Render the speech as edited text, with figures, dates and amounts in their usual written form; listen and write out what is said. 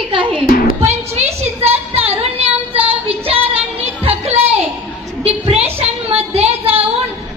आहे. 25शीच तारुण्य आमचं विचारांनी थकलंय, डिप्रेशन मध्ये जाऊन.